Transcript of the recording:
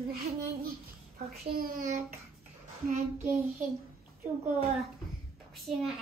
하나님 복숭아 나게 해주고 복숭아.